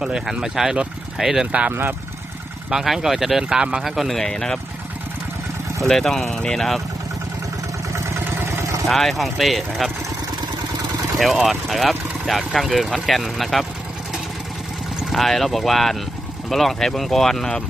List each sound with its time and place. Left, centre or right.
0.0 s speech: centre
1.7 s speech: right
2.6 s speech: centre
3.8 s speech: centre
5.8 s speech: centre
7.9 s vehicle: right
8.9 s speech: centre
11.2 s speech: centre
15.1 s speech: centre